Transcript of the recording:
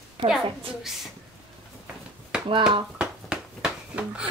Perfect. Yeah, loose. Wow.